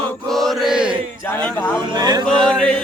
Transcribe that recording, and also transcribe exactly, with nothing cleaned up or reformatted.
করে, জানি ভালো করে।